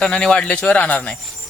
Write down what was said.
टनाने वाढल्याशिवाय राहणार नाही.